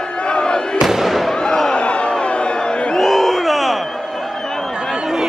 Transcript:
Bruder!